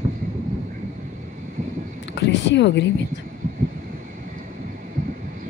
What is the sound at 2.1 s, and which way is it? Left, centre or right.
Speech, left.